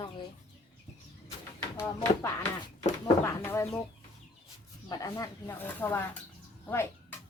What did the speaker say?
น้องเอ้ย พอมกป่าน่ะมกป่าน่ะไว้มก บัดอันนั้นพี่น้องเอ้ยเพราะว่า ไว้